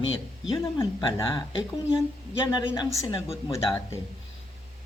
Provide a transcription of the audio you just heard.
Yun naman pala, eh kung yan na rin ang sinagot mo dati.